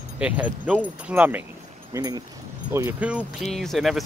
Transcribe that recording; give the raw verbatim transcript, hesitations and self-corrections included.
It had no plumbing, meaning all your poo, peas, and everything.